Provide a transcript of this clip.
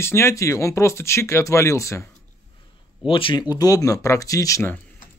Снятии он просто чик и отвалился. Очень удобно, практично.